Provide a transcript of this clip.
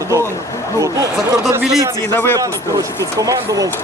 Ну, за кордон міліції не випустили. Коротше, тут скомандував.